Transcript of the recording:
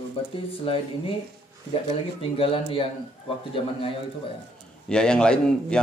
Berarti selain ini tidak ada lagi peninggalan yang waktu zaman Ngayo itu Pak ya? Ya, yang lain.